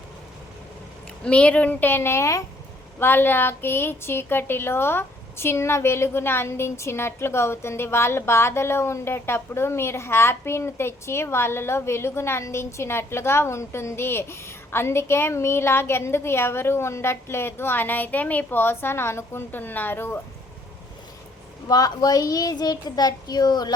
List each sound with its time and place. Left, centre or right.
1.2 s a child's voice: centre; by 2.4 s left
3.0 s a woman's voice: left
21.7 s a child's voice: left